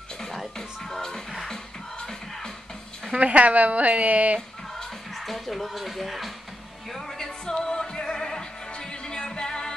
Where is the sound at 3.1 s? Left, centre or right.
Right.